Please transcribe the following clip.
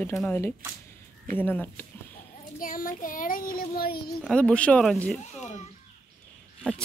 അതിൽ ഇതിനെ നട്ട്. അത് ബുഷ് ഓറഞ്ച്.